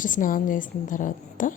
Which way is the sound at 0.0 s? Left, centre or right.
Left.